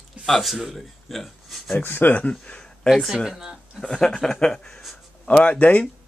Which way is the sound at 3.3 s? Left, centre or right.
Centre.